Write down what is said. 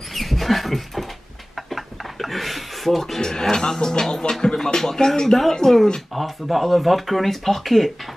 Fucking hell. Half a bottle of vodka in my pocket. Found that one. Half a bottle of vodka in his pocket.